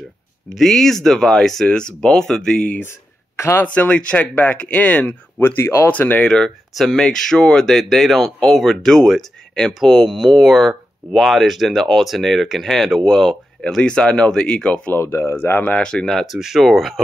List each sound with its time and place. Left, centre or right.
0.6 s speech: centre
2.8 s a sound: left
3.6 s speech: centre
5.6 s speech: left
5.9 s speech: left
6.2 s speech: centre
15.0 s speech: left
15.7 s speech: centre